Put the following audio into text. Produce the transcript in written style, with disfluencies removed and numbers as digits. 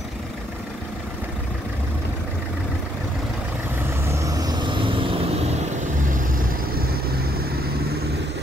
(no speech)